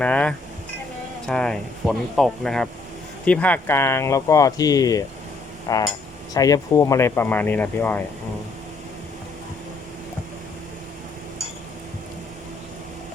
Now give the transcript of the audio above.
นะ ใช่ไหม ใช่ฝนตกนะครับ ที่ภาคกลางแล้วก็ที่ ชัยภูมิอะไรประมาณนี้นะพี่อ้อย